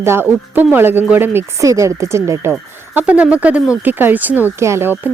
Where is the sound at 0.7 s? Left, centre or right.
Right.